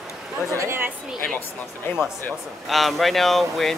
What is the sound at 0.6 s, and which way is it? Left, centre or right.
Speech, right.